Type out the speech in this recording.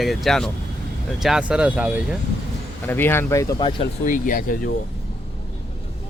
ચાનો ચા સરસ આવે છે. અને વિહાનભાઈ તો પાછળ સૂઈ ગયા છે, જુઓ.